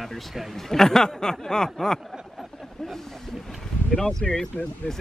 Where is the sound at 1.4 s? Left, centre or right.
Centre.